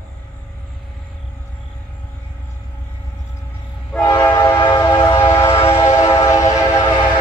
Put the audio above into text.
(no speech)